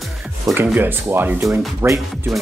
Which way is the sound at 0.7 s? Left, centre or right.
Right.